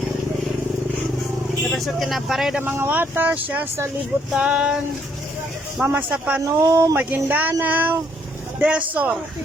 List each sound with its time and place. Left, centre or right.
1.6 s speech: centre
2.6 s speech: right
4.4 s a sound: centre
5.8 s speech: right
6.4 s speech: right
6.9 s speech: right